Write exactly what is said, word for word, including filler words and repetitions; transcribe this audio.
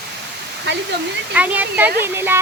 खाली जमिनीला. आणि आता गेलेला.